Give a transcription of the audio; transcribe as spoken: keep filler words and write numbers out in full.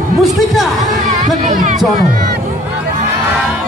Mustika Kencono.